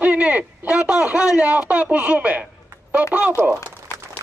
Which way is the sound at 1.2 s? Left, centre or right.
Centre.